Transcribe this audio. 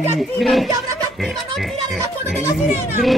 Cattiva, diavola cattiva, non tirare la coda della sirena!